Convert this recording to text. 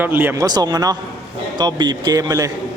ก็เหลี่ยมก็ทรงอะเนาะ ก็บีบเกมไปเลย